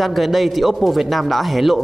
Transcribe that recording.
Gian gần đây thì Oppo Việt Nam đã hé lộ.